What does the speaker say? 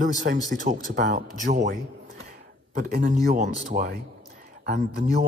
Lewis famously talked about joy, but in a nuanced way, and the